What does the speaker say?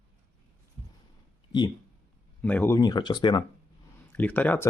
І найголовніша частина ліхтаря — це